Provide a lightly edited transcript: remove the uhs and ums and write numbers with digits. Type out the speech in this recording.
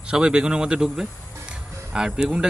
সবাই বেগুনের মধ্যে ঢুকবে। আর বেগুনটা।